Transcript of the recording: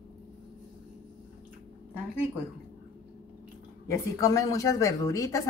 Está rico, hijo. Y así comen muchas verduritas.